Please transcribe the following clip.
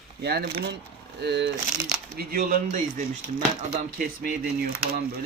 Yani bunun videolarını da izlemiştim ben. Adam kesmeyi deniyor falan böyle.